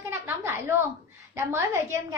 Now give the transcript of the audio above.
Cái nắp đóng lại luôn. Đã mới về cho em.